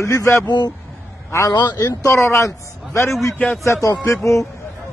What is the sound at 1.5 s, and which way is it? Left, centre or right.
Speech, left.